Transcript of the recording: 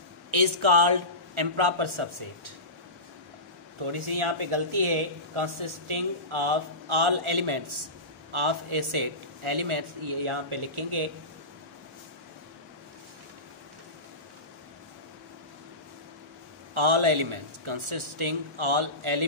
Is called improper subset. थोड़ी सी यहाँ पे गलती है, consisting of all elements of a set, elements ये यहाँ पे लिखेंगे, all elements consisting all.